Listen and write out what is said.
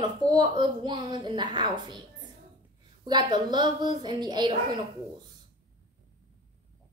The Four of Wands and the Hierophant. We got the Lovers and the Eight of Pentacles.